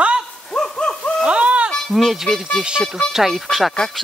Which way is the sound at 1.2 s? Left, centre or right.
Right.